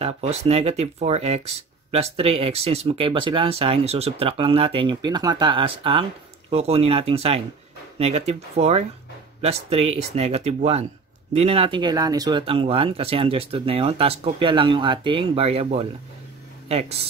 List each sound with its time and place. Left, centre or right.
0.0 s speech: right